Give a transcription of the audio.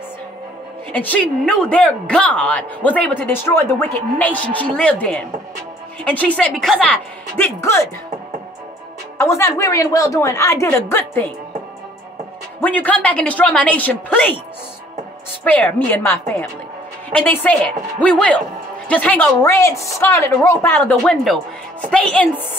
And she knew their God was able to destroy the wicked nation she lived in. And she said, because I did good, I was not weary in well-doing. I did a good thing. When you come back and destroy my nation, please spare me and my family. And they said, we will. Just hang a red scarlet rope out of the window. Stay inside.